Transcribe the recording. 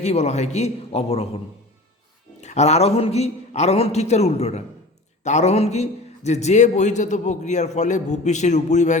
বলা হয় কি? অবরোহণ। আর আরোহণ কি? আরোহণ ঠিক তার উল্টোটা। তা আরোহণ কি? যে যে বহির্জাত প্রক্রিয়ার ফলে ভূপৃষ্ঠের উপরিভাগ।